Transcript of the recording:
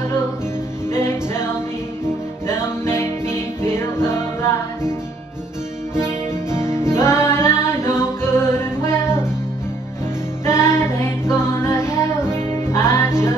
They tell me they'll make me feel alive. But I know good and well that ain't gonna help. I just